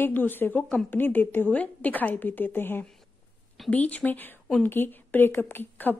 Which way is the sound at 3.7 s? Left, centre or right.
Left.